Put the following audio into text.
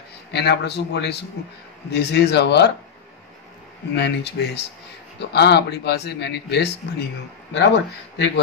એને આપણે શું બોલીશું? This is our Mannich base. તો આ આપણી પાસે મેનિચ બેઝ બની ગયો, બરાબર? તો એક.